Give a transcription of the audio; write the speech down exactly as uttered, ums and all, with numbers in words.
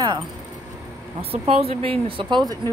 I'm supposed to be the supposed new.